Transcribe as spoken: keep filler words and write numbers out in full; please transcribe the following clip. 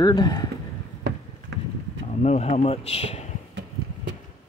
I don't know how much.